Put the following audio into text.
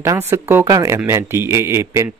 တင်းသိုၵ်းၵူဝ်းၵၢင်ႉ MNDAA ပဵၼ်